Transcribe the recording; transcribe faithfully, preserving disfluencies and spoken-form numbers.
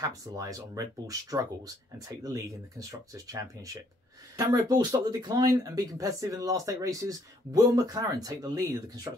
Capitalise on Red Bull's struggles and take the lead in the Constructors' Championship? Can Red Bull stop the decline and be competitive in the last eight races? Will McLaren take the lead of the Constructors'